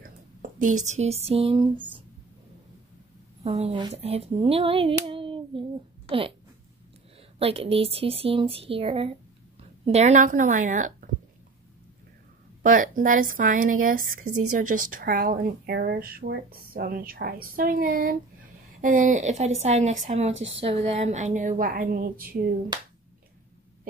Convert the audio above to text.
These two seams, oh my goodness, I have no idea. Okay, like these two seams here, they're not going to line up, but that is fine, I guess, because these are just trial and error shorts. So I'm going to try sewing them, and then if I decide next time I want to sew them, I know what I need to